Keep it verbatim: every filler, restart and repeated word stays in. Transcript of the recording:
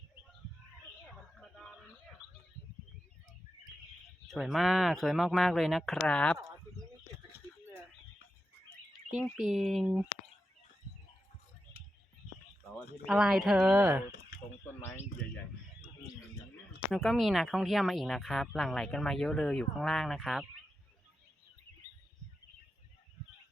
สวยมาก สวยมาก ๆ เลยนะครับ ปิ้งปิง อะไรเธอ ตรงต้นไม้ใหญ่ แล้วก็มีนักท่องเที่ยวมาอีกนะครับ หลั่งไหลกันมาเยอะเลยอยู่ข้างล่างนะครับ